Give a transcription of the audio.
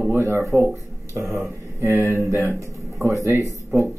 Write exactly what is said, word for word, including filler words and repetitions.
With our folks. Uh-huh. And uh, of course they spoke.